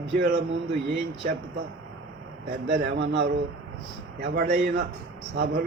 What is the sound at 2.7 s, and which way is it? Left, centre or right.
A man's voice, right.